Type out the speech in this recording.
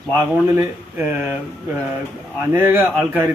വാഗമണ്ണിൽ അനേക ആൾക്കാർ.